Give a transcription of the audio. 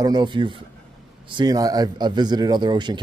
I don't know if you've seen, I've visited other ocean.